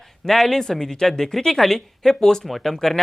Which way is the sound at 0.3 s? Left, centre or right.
Centre.